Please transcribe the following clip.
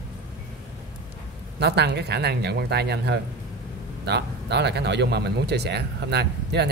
Nó tăng cái khả năng nhận vân tay nhanh hơn. Đó, đó là cái nội dung mà mình muốn chia sẻ hôm nay. Nếu anh